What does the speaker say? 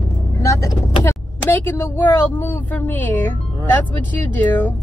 Not that making the world move for me. Right. That's what you do.